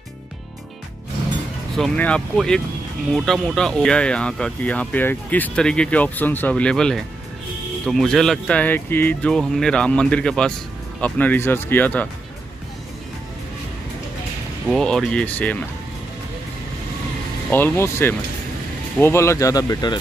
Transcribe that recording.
सो हमने आपको एक मोटा मोटा दिया है यहाँ का कि यहाँ पे किस तरीके के ऑप्शंस अवेलेबल हैं। तो मुझे लगता है कि जो हमने राम मंदिर के पास अपना रिसर्च किया था वो और ये सेम है, ऑलमोस्ट सेम है। वो वाला ज़्यादा बेटर है।